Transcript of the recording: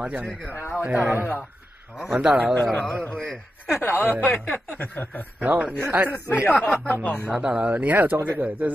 麻将的，啊，玩大老二啊，玩大老二啊，老二会，老二会。然后你哎，拿大老二，你还有装这个，这是。